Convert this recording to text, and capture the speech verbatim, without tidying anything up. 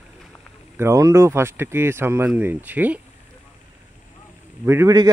Ground ఫస్ట్కి సంబంధించి విడివిడిగా.